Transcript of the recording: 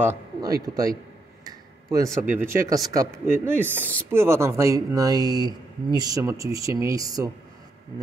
No i tutaj płyn sobie wycieka no i spływa tam w najniższym oczywiście miejscu.